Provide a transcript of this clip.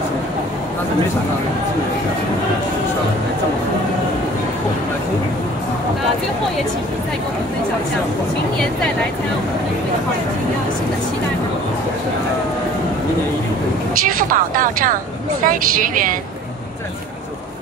但是没想到今年销量还这么好。那最后也请您再跟我们分享一下，明年再来参加我们会的话，有什么样新的期待吗？明年一定会。支付宝到账30元。再次感谢。